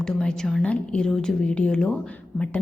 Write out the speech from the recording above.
To my channel. ఈరోజు వీడియోలో mutton.